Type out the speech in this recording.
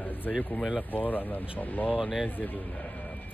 ازيكم، إيه الأخبار؟ أنا ان شاء الله نازل.